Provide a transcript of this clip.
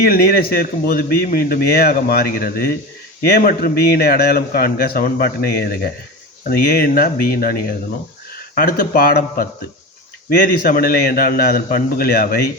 பியில் நீரை சேர்க்கும் போது பி மீண்டும் ஏ ஆக மாறுகிறது. ஏ மற்றும் பியினை அடையாளம் காண்க, சமன்பாட்டினை எழுதுக. அந்த ஏ என்ன பி என்னன்னு எழுதணும். அடுத்து பாடம் 10. வேதி சமநிலை என்றால் என்ன, அதன் பண்புகள் யாவை?